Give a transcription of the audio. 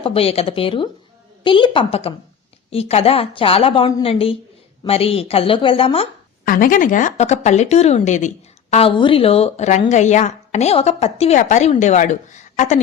చెప్పబోయే కథ పేరు పిల్లి పంపకం. ఈ కథ చాలా బాగుంటుందండి. మరి కథలోకి వెళ్దామా? అనగనగా ఒక పల్లెటూరు ఉండేది. ఆ ఊరిలో రంగయ్య అనే ఒక పత్తి వ్యాపారి ఉండేవాడు. అతని